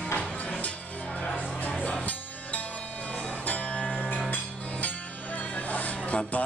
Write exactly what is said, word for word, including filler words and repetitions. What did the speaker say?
My body.